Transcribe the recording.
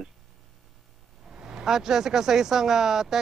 At Jessica, sa isang